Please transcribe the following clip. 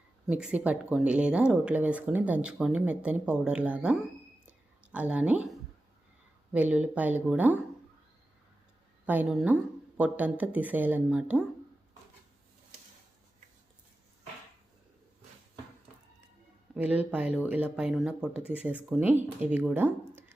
Mixie పట్టుకోండి, లేదా రోట్లో వేసుకుని దంచుకోండి మెత్తని పౌడర్ లాగా. అలానే వెల్లుల్లిపాయలు కూడా పైనున్న పొట్టంతా తీసేయాలన్నమాట. వెల్లుల్లిపాయలు ఇలా పైనున్న పొట్టు తీసేసుకుని ఇవి కూడా.